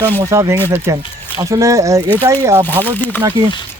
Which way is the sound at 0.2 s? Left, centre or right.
Right.